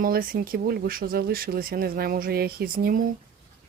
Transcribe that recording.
Малесенькі бульби, що залишились, я не знаю, може, я їх і зніму.